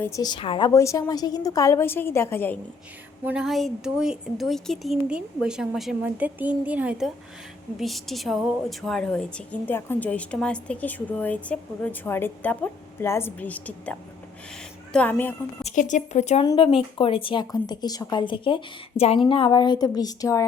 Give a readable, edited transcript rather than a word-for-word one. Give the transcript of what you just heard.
হয়েছে। সারা বৈশাখ মাসে কিন্তু কালবৈশাখী দেখা যায়নি, মনে হয় দুই কি 3 দিন বৈশাখ মাসের মধ্যে 3 দিন হয়তো বৃষ্টিসহ ঝড় হয়েছে। কিন্তু এখন জ্যৈষ্ঠ মাস থেকে শুরু হয়েছে পুরো ঝড়ের দাপট প্লাস বৃষ্টির দাপট। তো আমি এখন আজকের যে প্রচণ্ড মেঘ করেছে এখন থেকে সকাল থেকে, জানি না আবার হয়তো বৃষ্টি হওয়ার।